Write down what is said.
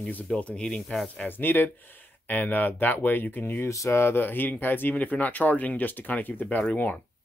Use the built-in heating pads as needed. And that way you can use the heating pads even if you're not charging, just to kind of keep the battery warm.